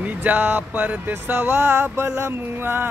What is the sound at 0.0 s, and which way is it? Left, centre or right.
Speech, right.